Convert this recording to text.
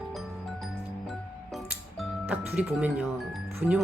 딱 둘이 보면요, 분유.